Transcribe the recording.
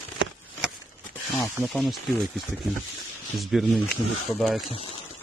А, це, напевно, стіл якийсь такий збірний, що складається.